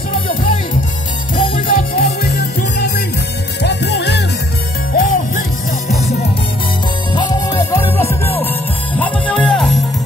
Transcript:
Of your faith. For without God we can do nothing, but through Him all things are possible. Hallelujah. God bless you. Hallelujah.